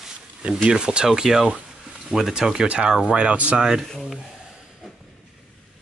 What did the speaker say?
In beautiful Tokyo, with the Tokyo Tower right outside.